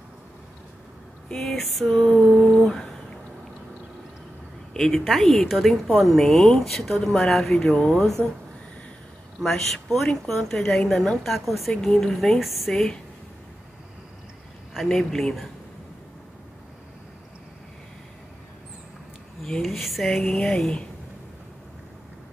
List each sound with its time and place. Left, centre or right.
1.3 s speech: centre
2.0 s a sound: centre
2.3 s a sound: centre
4.7 s speech: centre
7.7 s speech: centre
9.4 s speech: centre
14.7 s speech: centre
19.6 s speech: centre